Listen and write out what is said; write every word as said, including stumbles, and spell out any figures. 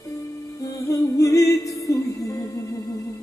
I wait for you.